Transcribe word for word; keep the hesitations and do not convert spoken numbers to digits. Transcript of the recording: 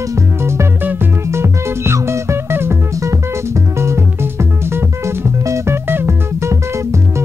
(no speech)